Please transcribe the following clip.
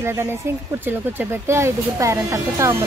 అనేసి ఇంక కుర్చీలో కూర్చోబెట్టి ఐదుగురు పేరెంటాలకి తాంబూలం.